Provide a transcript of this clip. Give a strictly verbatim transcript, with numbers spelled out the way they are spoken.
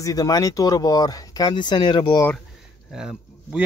Deydi, monitori bor, konditsioneri bor. Bu.